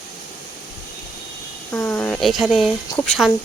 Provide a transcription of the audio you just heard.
এখানে খুব শান্ত।